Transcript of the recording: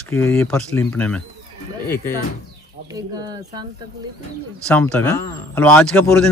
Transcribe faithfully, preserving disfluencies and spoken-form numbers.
ये फर्श लिंपने में? एक एक शाम तक लीप लेंगे। शाम तक है, मतलब आज का पूरा दिन।